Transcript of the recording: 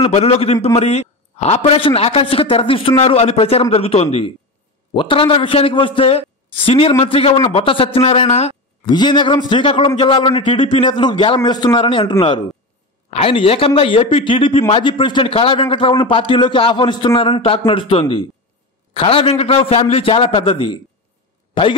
బరిలోకి దింపి మరీ ఆపరేషన్ ఆకర్షక తెరతీస్తున్నారు అని ప్రచారం జరుగుతోంది. ఉత్తరాంధ్ర విషయానికి వస్తే సీనియర్ మంత్రిగా ఉన్న బొత్స సత్యనారాయణ విజయనగరం, శ్రీకాకుళం జిల్లాలోని టీడీపీ నేతలకు గేలం వేస్తున్నారని అంటున్నారు. ఆయన ఏకంగా ఏపీ టీడీపీ మాజీ ప్రెసిడెంట్ కళా వెంకట్రావును పార్టీలోకి ఆహ్వానిస్తున్నారని టాక్ నడుస్తోంది. కళా వెంకట్రావు ఫ్యామిలీ చాలా పెద్దది. పైగా